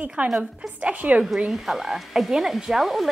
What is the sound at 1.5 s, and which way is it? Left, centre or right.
Speech, centre.